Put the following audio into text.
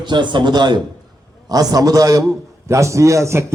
സമുദായം, ആ സമുദായം രാഷ്ട്രീയ ശക്തി.